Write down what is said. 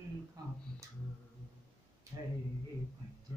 खँपु थ्व। है।